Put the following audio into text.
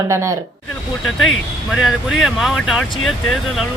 கொண்டனர். தேர்தல் கூட்டத்தை மரியாதைக்குரிய மாவட்ட ஆட்சியர் தேர்தல்.